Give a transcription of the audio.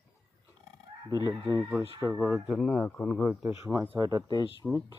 বিলের জমি পরিষ্কার করার জন্য। এখন ঘড়িতে সময় 6টা 23 মিনিট।